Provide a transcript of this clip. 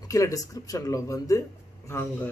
கீழே டிஸ்கிரிப்ஷனில் வந்து நாங்கள்.